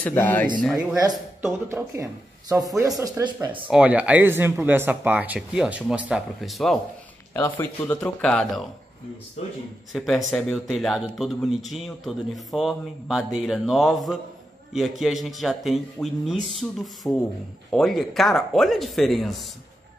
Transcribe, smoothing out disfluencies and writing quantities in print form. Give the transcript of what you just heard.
Isso, Cidade, né? Aí o resto todo troquemos. Só foi essas três peças. Olha, a exemplo dessa parte aqui, ó, deixa eu mostrar pro pessoal. Ela foi toda trocada, ó. Isso, todinho. Você percebe o telhado todo bonitinho, todo uniforme, madeira nova. E aqui a gente já tem o início do forro. Olha, cara, olha a diferença.